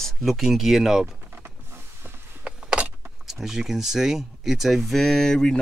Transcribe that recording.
Looking gear knob. As you can see, it's a very